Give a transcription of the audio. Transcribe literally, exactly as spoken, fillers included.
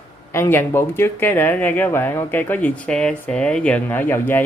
Ăn dần bụng trước cái đã nha các bạn. Ok, có gì xe sẽ dừng ở Dầu Giây.